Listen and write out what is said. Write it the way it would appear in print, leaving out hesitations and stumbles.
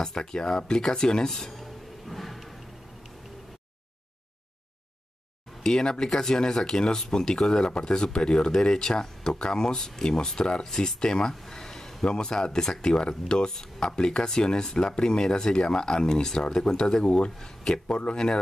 Hasta aquí a aplicaciones. Y en aplicaciones, aquí en los punticos de la parte superior derecha, tocamos y mostrar sistema. Vamos a desactivar dos aplicaciones. La primera se llama Administrador de Cuentas de Google, que por lo general